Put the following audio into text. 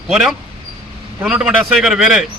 కోరాం. ఇప్పుడు ఉన్నటువంటి ఎస్ఐ గారు వేరే.